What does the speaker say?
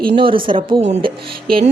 இன்னொரு சிறப்பும் உண்டு. என்ன?